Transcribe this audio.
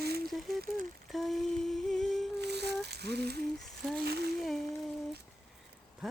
언제부터인가 우리 사이에.